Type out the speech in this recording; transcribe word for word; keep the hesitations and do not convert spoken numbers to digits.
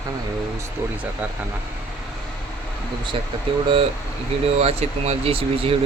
कारखाना आहे, ऊस तोडीचा कारखाना बघू शकता. तेवढं व्हिडिओ असे तुम्हाला जे सी बीचे व्हिडिओ.